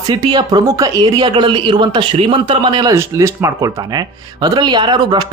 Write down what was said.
ಸಿಟಿಯ ಪ್ರಮುಖ ಏರಿಯಾಗಳಲ್ಲಿ ಇರುವಂತ ಶ್ರೀಮಂತರ ಮನೆಯೆಲ್ಲ ಲಿಸ್ಟ್ ಮಾಡ್ಕೊಳ್ತಾನೆ. ಅದರಲ್ಲಿ ಯಾರು ಭ್ರಷ್ಟ.